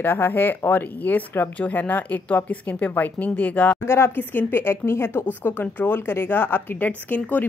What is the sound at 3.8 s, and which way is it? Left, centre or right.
Speech, left.